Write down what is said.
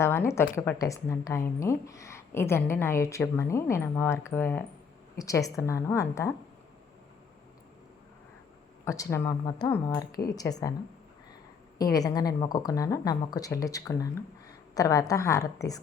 అని తొక్కి పట్టేసిందంట ఆయన్ని. ఇదండి నా యూట్యూబ్ మనీ. నేను అమ్మవారికి ఇచ్చేస్తున్నాను. అంతా వచ్చిన అమౌంట్ మొత్తం అమ్మవారికి ఇచ్చేసాను. ఈ విధంగా నేను మొక్కుకున్నాను, నా మొక్కు చెల్లించుకున్నాను. తర్వాత హారతి.